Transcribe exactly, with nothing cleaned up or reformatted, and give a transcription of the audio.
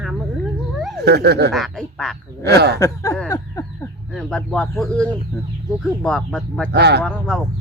หามึงเอ้ยปากไอ้ปาก เออ เออเออบัดบอกผู้อื่นกูคือบอกบัดบัดเจ้าของเว้า